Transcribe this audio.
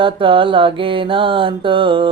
आता लागे ना अंत.